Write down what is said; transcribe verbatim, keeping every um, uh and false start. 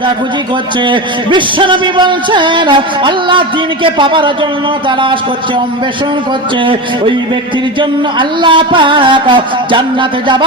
খোঁজাখুঁজি করছে। বিশ্বনবী বলছেন, আল্লাহ দ্বীনকে পাবার জন্য তালাশ করছে, অন্বেষণ করছে, ওই ব্যক্তির জন্য আল্লাহ পাক জান্নাতে যাবার।